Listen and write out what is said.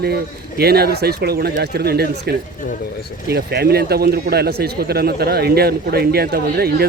ಏನಾದರೂ ಸಹಿಸ್ಕೊಳ್ಳೋ ಗುಣ ಜಾಸ್ತಿ ಇರೋದು ಇಂಡಿಯನ್ಸ್ಗೆ. ಹೌದು, ಎಸ್. ಈಗ ಫ್ಯಾಮಿಲಿ ಅಂತ ಬಂದರೂ ಕೂಡ ಎಲ್ಲ ಸಹಿಸ್ಕೋತಾರೆ ಅನ್ನೋ ಥರ, ಇಂಡಿಯಾ ಕೂಡ, ಇಂಡಿಯಾ ಅಂತ ಬಂದರೆ ಇಂಡಿಯನ್.